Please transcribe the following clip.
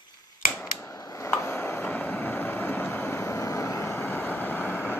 (no speech)